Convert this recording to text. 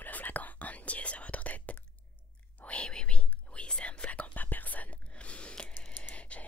Le flacon entier sur votre tête. Oui, c'est un flacon par personne. J'avais